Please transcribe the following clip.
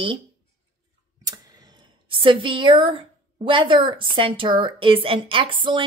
Severe Weather Center is an excellent